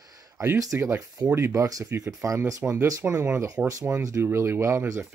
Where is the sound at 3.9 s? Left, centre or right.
Right.